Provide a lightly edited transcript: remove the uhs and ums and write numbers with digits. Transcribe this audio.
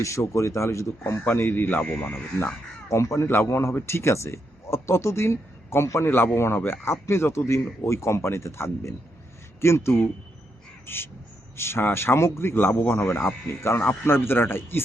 Show করি তাহলে শুধু কোম্পানিরই লাভবান হবে না, কোম্পানি লাভবান হবে ঠিক আছে, ততদিন কোম্পানি লাভবান হবে আপনি যতদিন ওই কোম্পানিতে থাকবেন, কিন্তু সামগ্রিক লাভবান হবেন আপনি, কারণ আপনার ভিতরে একটা।